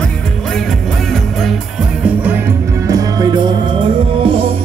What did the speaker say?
ไปโดนเขาหลอก